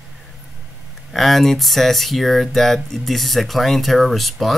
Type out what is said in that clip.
And it says here that this is a client error response.